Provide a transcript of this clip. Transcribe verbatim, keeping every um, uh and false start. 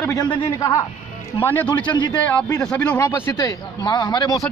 विजेंद्र जी ने कहा, माननीय दुलीचंद जी थे, आप भी थे, सभी लोग वहाँ उपस्थित थे, हमारे मौसम।